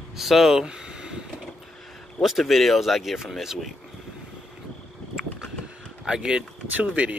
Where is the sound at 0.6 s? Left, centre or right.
Centre.